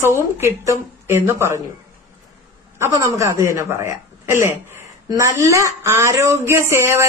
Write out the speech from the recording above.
കിട്ടും എന്ന് പറഞ്ഞു. അപ്പൊ നമുക്ക് അത് തന്നെ പറയാം, അല്ലേ? നല്ല ആരോഗ്യ സേവന.